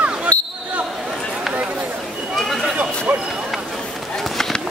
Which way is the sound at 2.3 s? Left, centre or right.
Centre.